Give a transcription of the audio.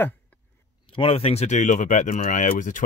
One of the things I do love about the Mireo is the